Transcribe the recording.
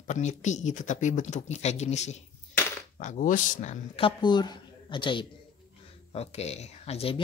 Peniti gitu, tapi bentuknya kayak gini sih. Bagus dan kapur ajaib. Oke, ajaibnya.